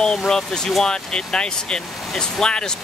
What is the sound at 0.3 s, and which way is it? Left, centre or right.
Speech, centre.